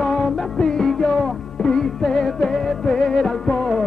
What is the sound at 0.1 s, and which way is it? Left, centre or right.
Music, centre.